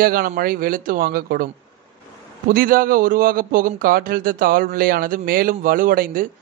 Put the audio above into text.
கனமழை வெளுத்து வாங்கக்கூடும். புதிதாக உருவாகப் போகும் காற்றழுத்த தாழ்வு நிலையானது மேலும் வலுவடைந்து.